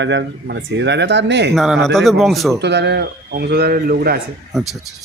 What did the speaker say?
রাজার, মানে সেই রাজা তো আর নেই। না, না, না, তাদের বংশ। সূত্রধারের অংশধারের লোকরা আছে। আচ্ছা আচ্ছা।